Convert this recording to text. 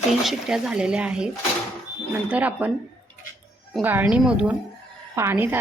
3 शिट्ट्या झालेल्या आहेत. नंतर आपण गाळणीमधून पाणी.